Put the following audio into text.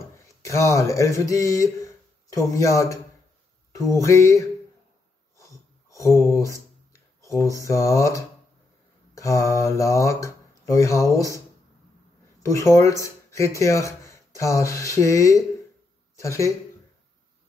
Kral, Elvedi, Tomiak, Touré, Rosat, Kalak, Neuhaus, Buchholz, Ritter, Tasche.